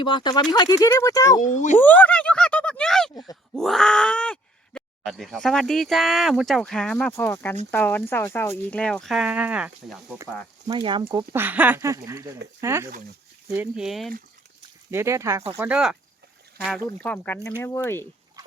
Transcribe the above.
บ่แต่ว่ามีหอยที่ได้บ่เจ้า โอ้ย โอ้ได้อยู่ค่ะตัวบักใหญ่ว้าย สวัสดีครับ สวัสดีจ้าหมูเจ้าขามาพอกันตอนเช้าๆอีกแล้วค่ะ ขยามกบปลา มายามกบปลา หลุมนี้ได้ไง ฮะ เห็นเห็นเดี๋ยวถ่ายขอก่อนเด้อหารุ่นพร้อมกันนะแม่เว้ย